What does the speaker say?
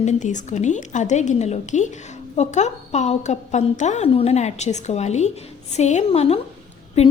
తీసుకొని అదే గిన్నెలోకి ఒక పావు కప్ అంతా నూనెను యాడ్ చేసుకోవాలి. సేమ్ మనం పిండి.